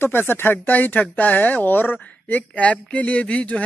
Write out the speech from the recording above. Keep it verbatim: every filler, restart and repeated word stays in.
तो पैसा ठगता ही ठगता है और एक ऐप के लिए भी जो है।